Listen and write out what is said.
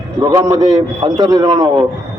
दोघांमध्ये अंतर निर्माण व्हावं.